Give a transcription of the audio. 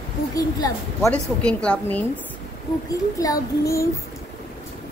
Cooking club. What is cooking club means? Cooking club means.